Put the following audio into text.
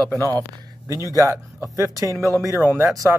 Up and off. Then you got a 15 millimeter on that side.